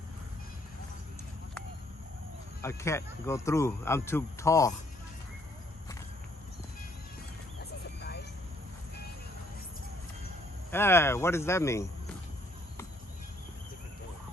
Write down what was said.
I can't go through. I'm too tall. That's a surprise. Hey, what does that mean?